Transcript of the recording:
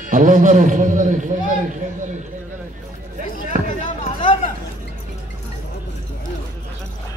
الله يبارك.